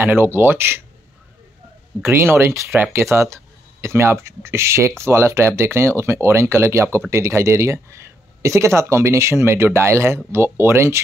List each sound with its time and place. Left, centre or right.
0.0 s speech: right
2.7 s speech: right